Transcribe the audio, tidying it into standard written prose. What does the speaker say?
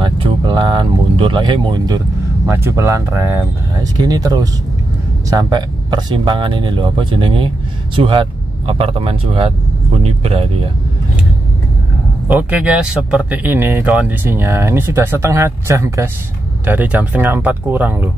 Maju pelan, mundur lagi, mundur, maju pelan, rem. Nah, segini terus sampai persimpangan ini loh, apa jenenge, Suhat, apartemen Suhat Unibraw itu ya. Oke guys, seperti ini kondisinya. Ini sudah setengah jam guys, dari jam 3:30 kurang loh.